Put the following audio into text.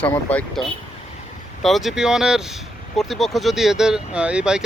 আমার বাইকটা টারো GP1-এর কর্তৃপক্ষ যদি এদের এই বাইকের।